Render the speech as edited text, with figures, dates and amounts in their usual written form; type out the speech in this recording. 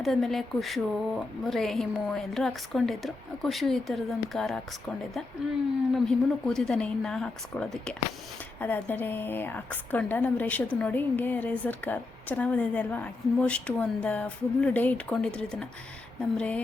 ಅದಾದಮೇಲೆ ಖುಷು, ಹಿಮು ಎಲ್ಲರೂ ಹಾಕ್ಸ್ಕೊಂಡಿದ್ರು. ಖುಷು ಈ ಥರದೊಂದು ಕಾರ್ ಹಾಕ್ಸ್ಕೊಂಡಿದ್ದ. ನಮ್ಮ ಹಿಮುನು ಕೂತಿದ್ದಾನೆ ಇನ್ನು ಹಾಕ್ಸ್ಕೊಳ್ಳೋದಕ್ಕೆ. ಅದಾದಮೇಲೆ ಹಾಕ್ಸ್ಕೊಂಡ. ನಮ್ಮ ರೇಷದು ನೋಡಿ, ಹಿಂಗೆ ರೇಸರ್ ಕಾರ್ ಚೆನ್ನಾಗಿ ಬಂದಿದೆ ಅಲ್ವಾ? ಆಲ್ಮೋಸ್ಟ್ ಒಂದು ಫುಲ್ ಡೇ ಇಟ್ಕೊಂಡಿದ್ರು ಇದನ್ನು ನಮ್ಮ.